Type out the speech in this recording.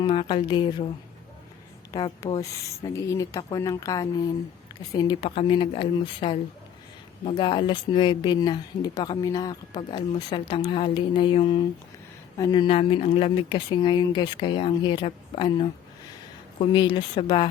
Mga kaldero. Tapos, nag-iinit ako ng kanin kasi hindi pa kami nag-almusal. Mag-aalas 9 na, hindi pa kami nakakapag-almusal, tanghali na yung ano namin. Ang lamig kasi ngayon, guys, kaya ang hirap kumilos sa bahay.